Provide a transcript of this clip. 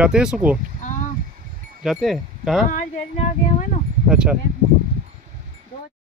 जाते हैं स्कूल? हाँ। जाते हैं? कहाँ? हाँ, आज वेरीनाग गए हुए ना। अच्छा।